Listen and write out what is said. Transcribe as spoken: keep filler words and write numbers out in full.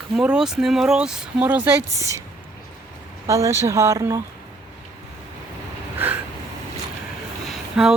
Мороз, не мороз, морозець, але ж гарно. А